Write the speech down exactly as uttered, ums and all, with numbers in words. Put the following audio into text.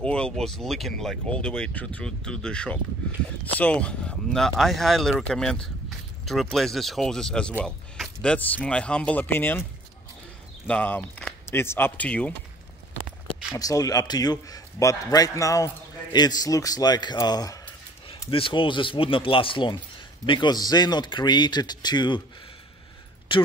Oil was leaking like all the way through, through to the shop. So now I highly recommend to replace these hoses as well. That's my humble opinion. Um, it's up to you, absolutely up to you. But right now it looks like uh, these hoses would not last long because they're not created to to